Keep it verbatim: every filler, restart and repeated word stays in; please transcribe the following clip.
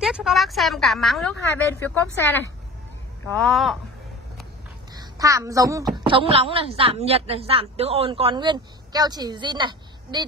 Tiếp cho các bác xem cả máng nước hai bên phía cốp xe này. Đó. Thảm giống chống nóng này, giảm nhiệt này, giảm tiếng ồn còn nguyên, keo chỉ zin này. Đi.